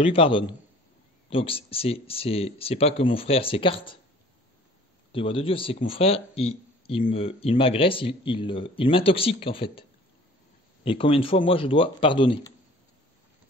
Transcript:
Lui pardonne. Donc c'est pas que mon frère s'écarte des voies de Dieu, c'est que mon frère, il m'agresse, il m'intoxique en fait. Et combien de fois moi je dois pardonner?